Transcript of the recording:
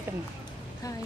Hi.